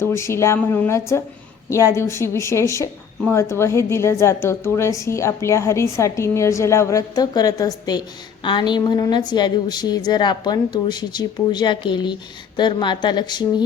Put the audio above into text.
तुळशीला म्हणूनच या दिवशी विशेष महत्त्व हे दिलं जातं. तुळस ही आपल्या हरीसाठी निर्जला व्रत करत असते आणि म्हणूनच या दिवशी जर आपण तुळशीची पूजा केली तर माता लक्ष्मी.